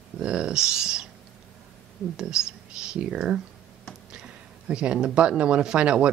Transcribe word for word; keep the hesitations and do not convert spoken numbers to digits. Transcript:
This, move this here. Okay, and the button, I want to find out what